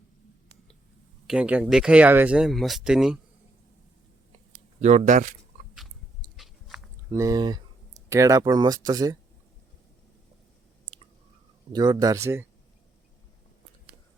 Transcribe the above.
ક્યાંક ક્યાંક દેખાઈ આવે છે મસ્તીની જોરદાર. ને કેળા પણ મસ્ત છે, જોરદાર છે.